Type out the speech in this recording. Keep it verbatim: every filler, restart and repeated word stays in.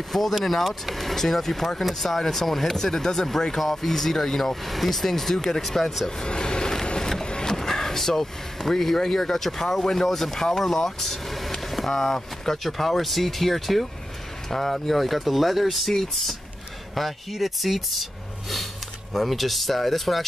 Fold in and out, so you know if you park on the side and someone hits it, it doesn't break off easy to, you know, these things do get expensive. So right here, I got your power windows and power locks. Uh, got your power seat here too. Um, you know, you got the leather seats, uh, heated seats. Let me just, uh, this one actually.